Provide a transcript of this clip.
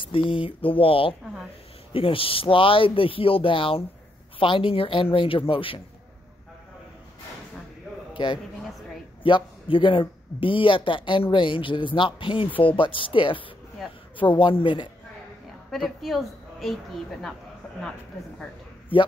The wall. You're going to slide the heel down, finding your end range of motion. Okay. Keeping it straight. Yep. You're going to be at that end range that is not painful but stiff for 1 minute. Yeah. But it feels achy, but not doesn't hurt. Yep.